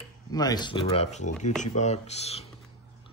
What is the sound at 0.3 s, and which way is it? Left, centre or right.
Speech, centre.